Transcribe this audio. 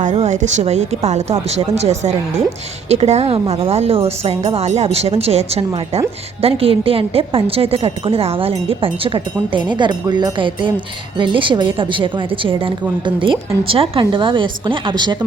వారు అయితే శివయ్యకి పాలతో అభిషేకం చేశారండి. ఇక్కడ మగవాళ్ళు స్వయంగా వాళ్ళే అభిషేకం చేయొచ్చు అనమాట. దానికి ఏంటి అంటే పంచ అయితే కట్టుకుని రావాలండి. పంచ కట్టుకుంటేనే గర్భగుడిలోకి అయితే వెళ్ళి శివయ్యకి అభిషేకం అయితే చేయడానికి ఉంటుంది. పంచ కండువా వేసుకుని అభిషేకం.